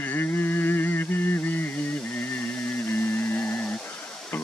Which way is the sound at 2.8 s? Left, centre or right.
Left.